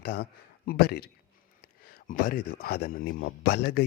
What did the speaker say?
ಅಂತ ಬರೀರಿ. ಬರೆದು ಅದನ್ನು ನಿಮ್ಮ ಬಲಗೈ.